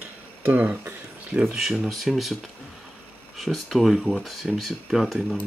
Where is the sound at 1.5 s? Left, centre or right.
Centre.